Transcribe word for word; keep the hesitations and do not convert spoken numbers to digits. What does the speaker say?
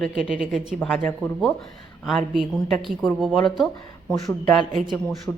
কেটে রেখেছি, ভাজা করব। আর বেগুনটা কি করব বলো তো? মসুর ডাল, এই যে মসুর।